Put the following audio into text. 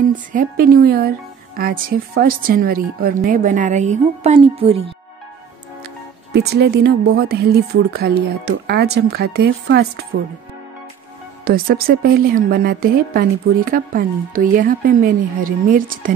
Happy new year. आज है 1 जनवरी और मैं बना रही हूँ पानी पूरी। पिछले दिनों बहुत हेल्दी फूड खा लिया, तो आज हम खाते हैं फास्ट फूड। तो सबसे पहले हम बनाते हैं पानी पूरी का पानी। तो यहाँ पे मैंने हरी मिर्च,